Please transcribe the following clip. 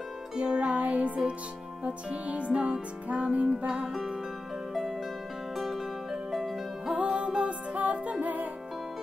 Your eyes itch, but he's not coming back. You almost have the Mac.